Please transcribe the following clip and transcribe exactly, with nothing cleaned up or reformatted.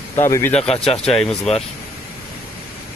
Tabii bir de kaçak çayımız var.